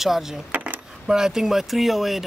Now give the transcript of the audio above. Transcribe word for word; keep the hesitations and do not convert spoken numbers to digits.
Charging. But I think my three oh eight.